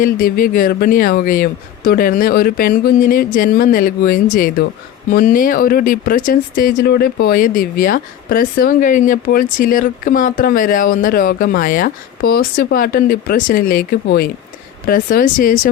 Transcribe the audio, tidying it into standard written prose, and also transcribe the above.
ദിവ്യ ഗർഭിണിയാവുകയും തുടർന്ന് ഒരു പെൺകുഞ്ഞിന് ജന്മം നൽകുകയും ചെയ്തു. മുന്നേ ഒരു ഡിപ്രഷൻ സ്റ്റേജിലൂടെ പോയ ദിവ്യ പ്രസവം കഴിഞ്ഞപ്പോൾ ചിലർക്ക് മാത്രം വരാവുന്ന രോഗമായ പോസ്റ്റ് പാർട്ടം ഡിപ്രഷനിലേക്ക് പോയി. പ്രസവശേഷം.